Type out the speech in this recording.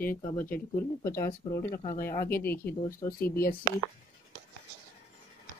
का बजट कुल 50 करोड़ रखा गया। आगे देखिए दोस्तों, CBSE।